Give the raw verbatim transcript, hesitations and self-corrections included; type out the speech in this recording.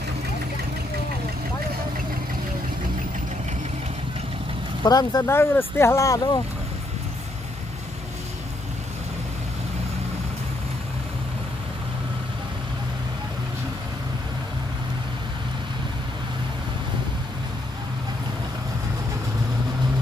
ប្រឹងទៅនៅស្ទះឡាននោះ។